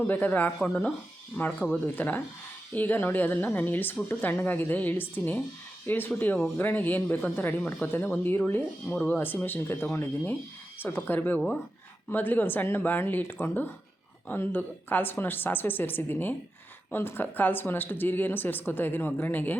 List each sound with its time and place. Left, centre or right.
0.1 s speech: left
1.4 s speech: left
2.0 s speech: left